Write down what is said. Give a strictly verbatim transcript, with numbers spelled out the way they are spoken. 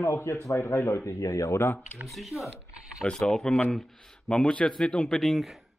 Auch hier zwei, drei Leute hierher, oder? Ja, sicher. Also auch wenn man, man muss jetzt nicht unbedingt.